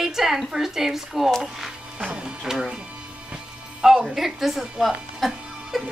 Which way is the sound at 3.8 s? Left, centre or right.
Centre.